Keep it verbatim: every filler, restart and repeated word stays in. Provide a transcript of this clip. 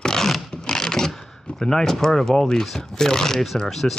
The nice part of all these fail-safes in our system.